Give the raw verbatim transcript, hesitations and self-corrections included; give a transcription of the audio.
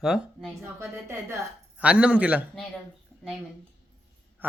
हा? नाही. झोका देता येतं. आण ना मग तिला. नाही राहू दे. नाही म्हणते.